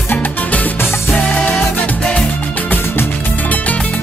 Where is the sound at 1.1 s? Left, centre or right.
Centre.